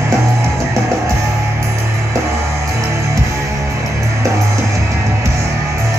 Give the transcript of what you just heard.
(no speech)